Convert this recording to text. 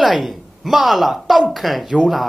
လိုက်ရင် မလာတောက်ခံရိုးလာ။